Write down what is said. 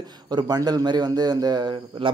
ஒரு பண்டல் மாதிரி வந்து அந்த.